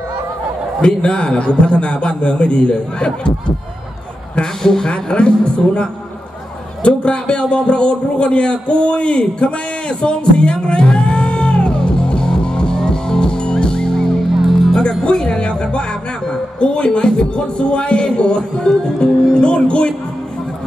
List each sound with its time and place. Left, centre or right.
0.7 s a man's voice: left
4.4 s speech: centre
4.9 s a man's voice: left
12.3 s music: left
14.3 s music: centre
14.8 s music: left
16.5 s a man's voice: left